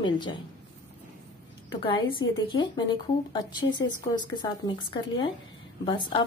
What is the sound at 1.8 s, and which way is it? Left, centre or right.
A woman's voice, left.